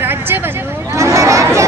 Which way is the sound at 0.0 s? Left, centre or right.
Right.